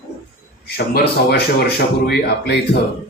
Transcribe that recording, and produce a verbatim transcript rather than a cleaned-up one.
शंभर सव्वाशे वर्षापूर्वी आपल्या इथं.